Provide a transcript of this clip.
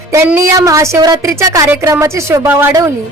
त्यांनी या महाशिवरात्रीच्या कार्यक्रमाची शोभा वाढवली.